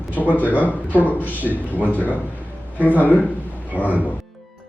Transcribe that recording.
첫 번째가 product push, 두 번째가 생산을 덜하는 것.